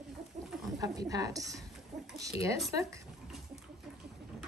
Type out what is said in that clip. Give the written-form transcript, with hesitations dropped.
On puppy pad. She is, look.